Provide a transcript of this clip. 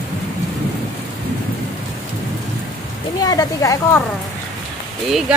Ini ada 3 ekor. 3.